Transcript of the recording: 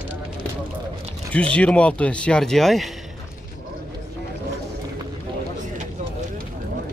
126 CRDI.